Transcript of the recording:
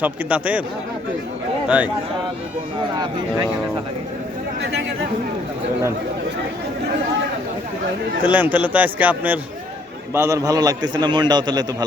সব কি দাঁতের? তাই তাহলে তো আজকে আপনার বাজার ভালো লাগতেছে না, মনটাও তাহলে তো ভালো।